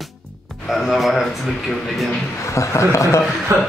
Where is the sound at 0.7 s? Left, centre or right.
Centre.